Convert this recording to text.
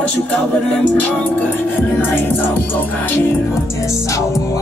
You covered in Blanca, and I ain't talking cocaine, but that's all.